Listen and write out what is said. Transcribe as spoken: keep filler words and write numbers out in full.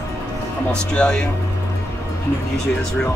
From Australia, Indonesia, Israel.